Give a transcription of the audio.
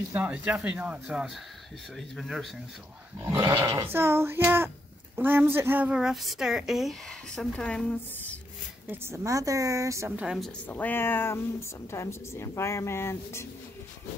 He's definitely not. He's been nursing, so. So, yeah, lambs that have a rough start, eh? Sometimes it's the mother, sometimes it's the lamb, sometimes it's the environment.